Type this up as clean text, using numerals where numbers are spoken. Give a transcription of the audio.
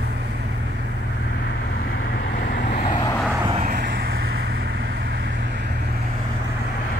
(no speech)